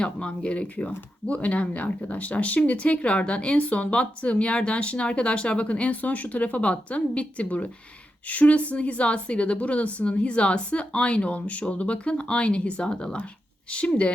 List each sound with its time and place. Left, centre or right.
0.0 s speech: left